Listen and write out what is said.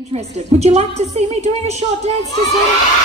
Interested. Would you like to see me doing a short dance to sing?